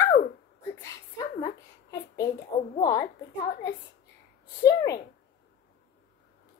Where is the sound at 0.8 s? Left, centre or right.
Centre.